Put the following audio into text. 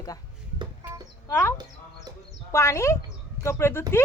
का? हा? पाणी, कपडे धुती.